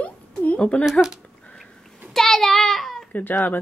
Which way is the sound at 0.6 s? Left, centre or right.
Left.